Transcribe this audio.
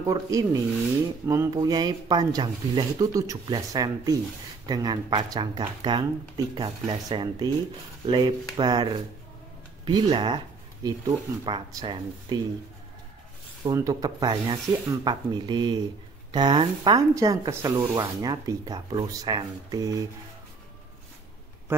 Kur ini mempunyai panjang bilah itu 17 cm dengan panjang gagang 13 cm, lebar bilah itu 4 cm. Untuk tebalnya sih 4 mili dan panjang keseluruhannya 30 cm.